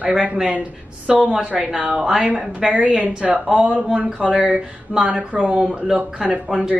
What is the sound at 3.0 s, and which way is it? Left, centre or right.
Speech, right.